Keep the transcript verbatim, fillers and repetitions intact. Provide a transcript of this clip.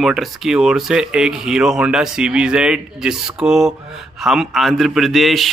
Motors की ओर से एक hero Honda C B Z, जिसको हम आंध्र प्रदेश।